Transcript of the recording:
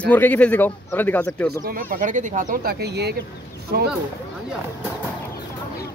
मुर्गे की फेस दिखाओ अगर दिखा सकते हो तो। मैं पकड़ के दिखाता हूँ ताकि ये कि शौक हो।